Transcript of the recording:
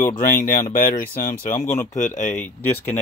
We'll drain down the battery some, so I'm going to put a disconnect.